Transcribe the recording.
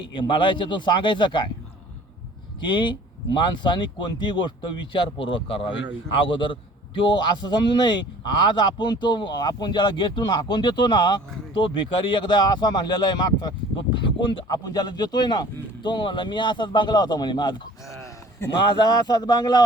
मला याच्यातून सांगायचं काय की माणसाने कोणती गोष्ट विचारपूर्वक करावी अगोदर. तो असं समजू नाही, आज आपण ज्याला गेटून हाकून देतो ना, तो भिकारी एकदा असा म्हणलेला आहे मागचा, तो हाकून आपण ज्याला देतोय ना, तो म्हणला मी असाच बांगला होता म्हणे, माझा असाच बांगला.